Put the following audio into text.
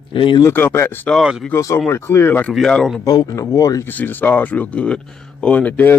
And you look up at the stars. If you go somewhere clear, like if you're out on a boat in the water, you can see the stars real good. Or in the desert.